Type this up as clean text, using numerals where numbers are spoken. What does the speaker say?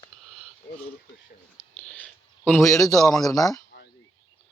কোন ভুঁই? এটাই তো আমাদের না?